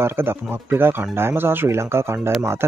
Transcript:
දකුණු අප්‍රිකා කණ්ඩායම සහ ශ්‍රී ලංකා කණ්ඩායම අතර.